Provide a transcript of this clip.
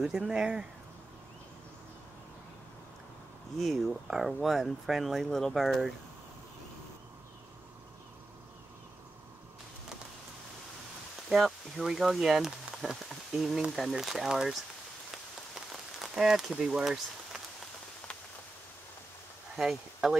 In there? You are one friendly little bird. Yep, here we go again. Evening thunder showers. That could be worse. Hey, at least.